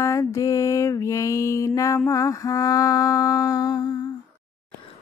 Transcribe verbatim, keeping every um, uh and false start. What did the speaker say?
దేవ్యై నమః.